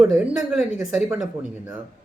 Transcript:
உங்களோட எண்ணங்களை நீங்கள் சரி பண்ண போனீங்கன்னா